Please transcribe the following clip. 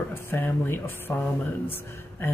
A family of farmers.